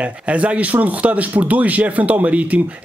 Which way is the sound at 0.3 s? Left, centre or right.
Right.